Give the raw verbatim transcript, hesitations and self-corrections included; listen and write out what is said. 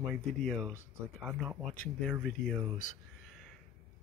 My videos. It's like, I'm not watching their videos.